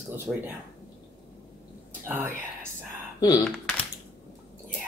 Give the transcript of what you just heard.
Goes right down. Oh, yes. Yeah.